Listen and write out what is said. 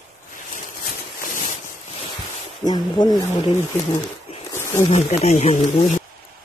ย่างวนเอาเด้อพี่น้อง บางคนก็ได้ให้ดู